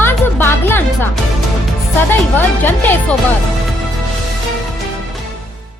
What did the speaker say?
बागलाणचा, सदैव जनतेसोबत.